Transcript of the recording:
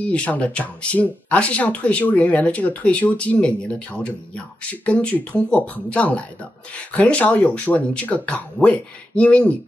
义上的涨薪，而是像退休人员的这个退休金每年的调整一样，是根据通货膨胀来的。很少有说您这个岗位，因为你。